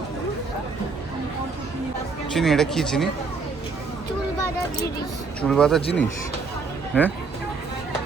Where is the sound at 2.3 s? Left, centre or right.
Centre.